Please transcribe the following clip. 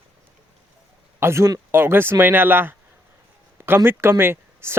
अजून ऑगस्ट महिन्याला कमीत कमी.